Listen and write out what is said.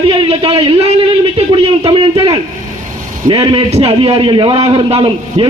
அதிகாரிகளுக்காக எல்லா நிலையிலும் நிற்கக்கூடிய தமிழன் சேனல். நேர்மையற்ற அதிகாரிகள் எவராக இருந்தாலும்.